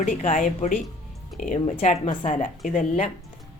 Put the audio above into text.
കായപ്പൊടി, ചാട്ട് മസാല ഇതെല്ലാം.